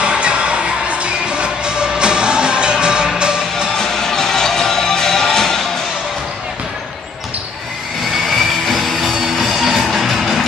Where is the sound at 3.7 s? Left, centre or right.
Centre.